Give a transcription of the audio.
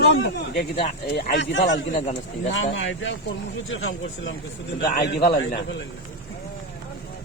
এটা কিটা এই আইডি ফালাল কিনা জানিস তুই? রাস্তা না, এটা কর্মসূচির কাম করছিলাম কিছুদিন। এটা আইডি ফালাইল না?